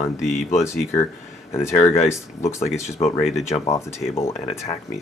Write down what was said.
The Bloodseeker and the Terrorgheist looks like it's just about ready to jump off the table and attack me.